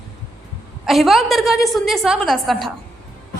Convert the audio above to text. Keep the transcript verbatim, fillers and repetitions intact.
અહેવાલ દરગાજી સંદેશા, બનાસકાંઠા.